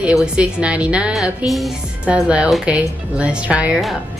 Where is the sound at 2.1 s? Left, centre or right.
Centre.